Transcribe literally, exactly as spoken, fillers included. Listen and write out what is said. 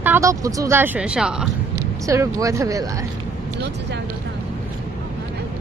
大家都不住在学校啊，所以就不会特别来。只说芝加哥大。